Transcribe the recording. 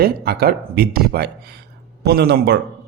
আকার বৃদ্ধি পায়। 15 নম্বর।